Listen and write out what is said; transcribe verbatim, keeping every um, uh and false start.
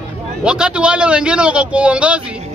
Wakati wale wengine wako kwa uongozi.